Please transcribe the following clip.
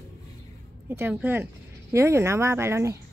นี่จ้ะเพื่อน เยอะอยู่นะว่าไปแล้วนี่